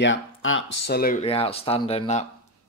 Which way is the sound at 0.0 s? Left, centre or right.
Left.